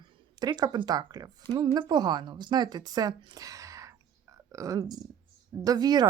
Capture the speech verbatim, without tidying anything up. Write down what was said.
Трійка пентаклів. Ну, непогано. Ви знаєте, це е, довіра.